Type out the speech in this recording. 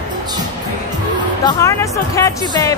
The harness will catch you, babe.